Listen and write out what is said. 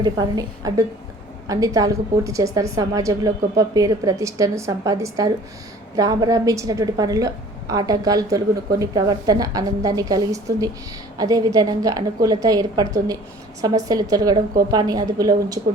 పనిని అన్ని తాలూకు పూర్తి చేస్తారు. సమాజంలో గొప్ప పేరు ప్రతిష్టను సంపాదిస్తారు. ప్రారంభించినటువంటి పనుల్లో ఆటంకాలు తొలగును. కొన్ని ప్రవర్తన ఆనందాన్ని కలిగిస్తుంది. అదేవిధంగా అనుకూలత ఏర్పడుతుంది. సమస్యలు తొలగడం, కోపాన్ని అదుపులో ఉంచుకుంటారు.